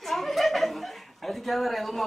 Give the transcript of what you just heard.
Hadi gel arayalım.